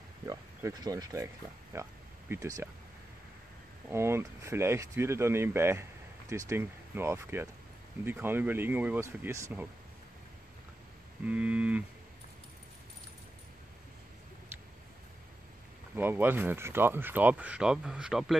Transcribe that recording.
Ja, kriegst du einen Streichler. Ja, bitte sehr. Und vielleicht wird da nebenbei das Ding noch aufgehört. Und ich kann überlegen, ob ich was vergessen habe. Weiß ich nicht. Staubblätter.